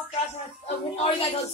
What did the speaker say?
Or you gotta go.